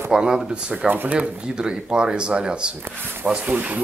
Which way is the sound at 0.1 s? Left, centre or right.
Centre.